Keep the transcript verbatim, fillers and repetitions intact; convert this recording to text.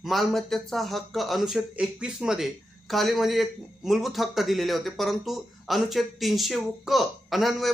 मालमत्तेचा हक्क अनुच्छेद एकवीसमध्ये खाली म्हणजे एक मूलभूत हक्क दिलेले होते, परंतु अनुच्छेद तीनशे क अनन्वय.